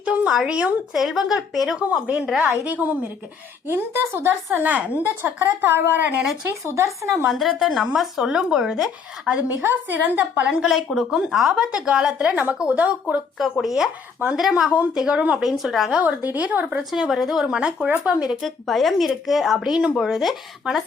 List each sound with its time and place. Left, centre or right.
0.0 s a sound: centre
0.3 s speech: centre
1.9 s speech: centre
6.7 s speech: right
7.3 s speech: centre
9.5 s speech: right
13.4 s speech: centre
15.4 s speech: centre
16.0 s speech: right
16.9 s speech: centre
18.4 s speech: centre